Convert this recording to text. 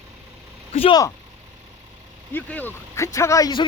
그죠? 이 큰 차가 이 소리.